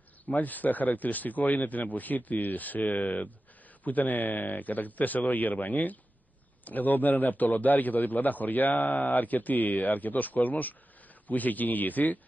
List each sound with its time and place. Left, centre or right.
0.2 s a man's voice: left